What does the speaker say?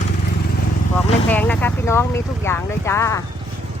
ของไม่แพงนะคะ พี่น้องมีทุกอย่างเลยจ้า